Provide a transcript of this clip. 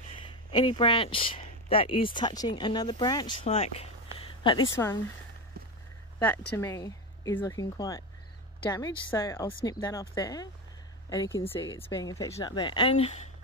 Any branch that is touching another branch, like this one, that to me is looking quite damaged, so I'll snip that off there, and you can see it's being affected up there. And